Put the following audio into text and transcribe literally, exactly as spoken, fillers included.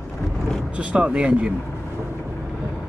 To start the engine.